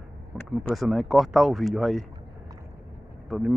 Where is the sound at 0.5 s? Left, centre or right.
Centre.